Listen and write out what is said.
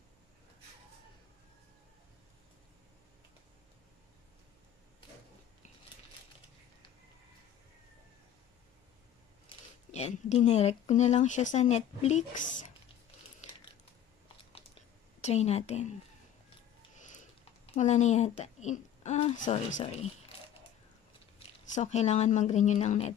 Yan, dinirect ko na lang siya sa Netflix. Try natin. Wala na yata. Sorry. So, kailangan mag-renew ng